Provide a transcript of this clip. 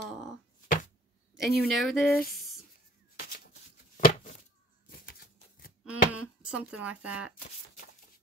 And you know this? Something like that.